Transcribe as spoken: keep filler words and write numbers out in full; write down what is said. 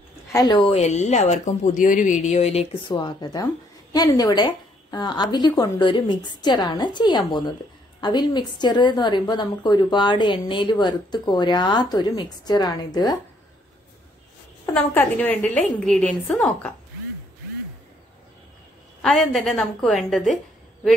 Hello, എല്ലാവർക്കും പുതിയൊരു വീഡിയോയിലേക്ക് സ്വാഗതം. ഞാൻ ഇന്നിവിടെ അവിൽ കൊണ്ടൊരു മിക്സ്ചറാണ് ചെയ്യാൻ പോകുന്നത്. അവിൽ മിക്സ്ചർ എന്ന് പറയുമ്പോൾ നമുക്ക് ഒരുപാട് എണ്ണയിൽ വറുത്ത് കോരാത്തൊരു മിക്സ്ചറാണിത്. അപ്പം നമുക്കതിനു വേണ്ടിയുള്ള ഇൻഗ്രീഡിയൻസ് നോക്കാം. ആദ്യം തന്നെ നമുക്ക് വേണ്ടത്